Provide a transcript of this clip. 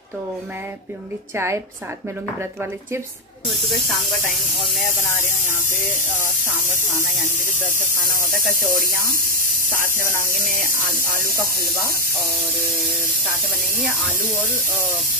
तो मैं पीऊँगी चाय, साथ में लूँगी व्रत वाले चिप्स। हो चुका है शाम का टाइम और मैं बना रही हूँ यहाँ पे शाम का खाना, यानी कि जो व्रत का खाना होता है, कचौड़ियाँ। साथ में बनाऊंगी मैं आलू का हलवा और साथ में बनेंगे आलू और।